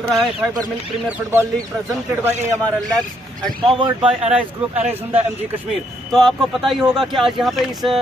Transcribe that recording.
रहा है Khyber Milk Premier Football League presented by AMRL Labs and powered by Arise Group, Arise Hyundai MG Kashmir. तो आपको पता ही होगा कि आज यहाँ पे इस